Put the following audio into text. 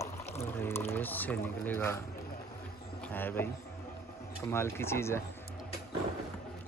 अरे इससे निकलेगा है भाई, कमाल की चीज़ है।